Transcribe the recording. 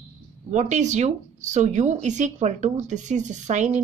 What is u? So u is equal to, this is the sine.